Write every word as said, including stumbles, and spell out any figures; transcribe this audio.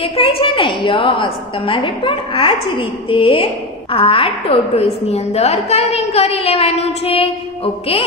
દેખાય છે ને? યસ, તમારે પણ આ જ રીતે આ ટોર્ટોઇઝની અંદર કલરિંગ કરી લેવાનું છે. ઓકે.